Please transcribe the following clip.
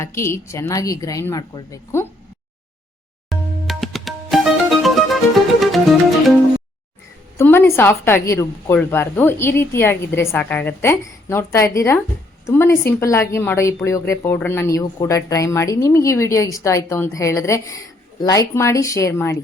ಹಾಕಿ ಚೆನ್ನಾಗಿ ಗ್ರೈಂಡ್ ಮಾಡ್ಕೊಳ್ಬೇಕು. ತುಂಬಾನೇ ಸಾಫ್ಟ್ ಆಗಿ ರುಬ್ಕೊಳ್ಬಾರ್ದು, ಈ ರೀತಿಯಾಗಿದ್ರೆ ಸಾಕಾಗತ್ತೆ. ನೋಡ್ತಾ ಇದ್ದೀರಾ, ತುಂಬಾನೇ ಸಿಂಪಲ್ ಆಗಿ ಮಾಡೋ ಈ ಪುಳಿಯೋಗರೆ ಪೌಡ್ರನ್ನ ನೀವು ಕೂಡ ಟ್ರೈ ಮಾಡಿ. ನಿಮಗೆ ಈ ವಿಡಿಯೋ ಇಷ್ಟ ಆಯಿತು ಅಂತ ಹೇಳಿದ್ರೆ ಲೈಕ್ ಮಾಡಿ, ಶೇರ್ ಮಾಡಿ.